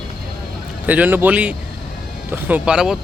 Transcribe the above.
সেই জন্য বলি তো। পারাবত।